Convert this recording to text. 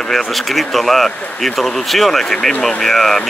Aver scritto la introduzione che Mimmo mi ha